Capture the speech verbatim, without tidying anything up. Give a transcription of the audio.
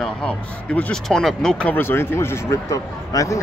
Our house. It was just torn up, no covers or anything. It was just ripped up. And I think.